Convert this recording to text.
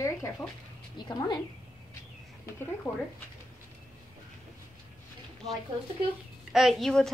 Very careful. You come on in. You can record her. While I close the coop. You will.